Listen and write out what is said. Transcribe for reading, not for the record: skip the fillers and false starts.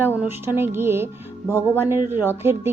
অনুষ্ঠানে গিয়ে ভগবানের রথের দিকে।